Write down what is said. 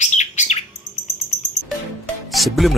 Sebelum